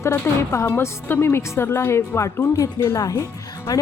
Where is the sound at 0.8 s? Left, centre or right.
Left.